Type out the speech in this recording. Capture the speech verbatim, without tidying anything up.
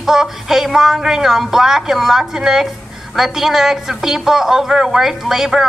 Hate mongering on Black and Latinx, Latinx people, overworked labor.